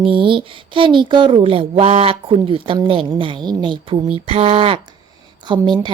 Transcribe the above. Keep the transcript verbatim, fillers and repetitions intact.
นี้ แค่นี้ก็รู้แล้วว่าคุณอยู่ตำแหน่งไหนในภูมิภาค คอมเมนต์